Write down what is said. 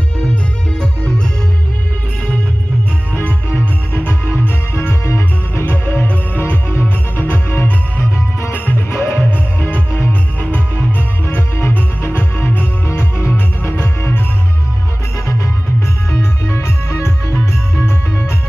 (no speech)